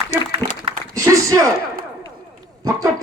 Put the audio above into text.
ते शिष्य फक्त.